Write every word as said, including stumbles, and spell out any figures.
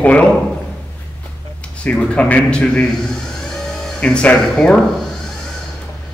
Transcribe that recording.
Coil. See, would come into the inside the core.